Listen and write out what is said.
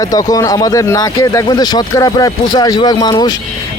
তখন আমাদের নাকে দেখবেন যে শতকরা প্রায় 85% মানুষ।